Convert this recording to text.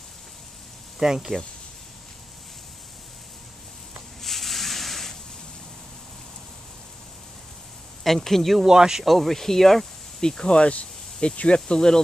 Thank you. And can you wash over here? Because it dripped a little.